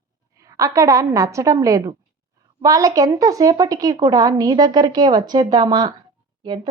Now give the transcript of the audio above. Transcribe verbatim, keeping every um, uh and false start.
అక్కడ నచ్చడం లేదు. వాళ్ళకెంతసేపటికి కూడా నీ దగ్గరికే వచ్చేద్దామా, ఎంత.